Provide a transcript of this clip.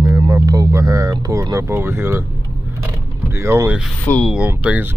Man, my poor behind pulling up over here. The only fool on Thanksgiving.